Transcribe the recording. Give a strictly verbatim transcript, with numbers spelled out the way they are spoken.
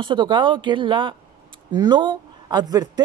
Se ha tocado, que es la no advertencia.